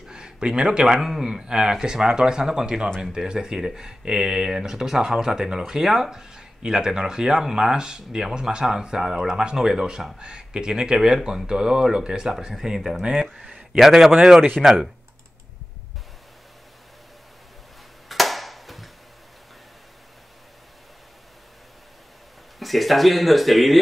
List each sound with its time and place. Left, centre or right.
0.1 s speech: right
0.9 s speech: centre
18.0 s a sound: centre
22.6 s speech: centre